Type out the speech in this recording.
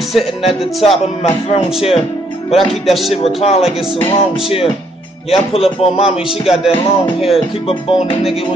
Sitting at the top of my throne chair, but I keep that shit reclined like it's a long chair. Yeah, I pull up on mommy, she got that long hair. Creep up on the nigga.